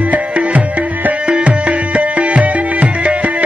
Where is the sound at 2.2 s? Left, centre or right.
Right.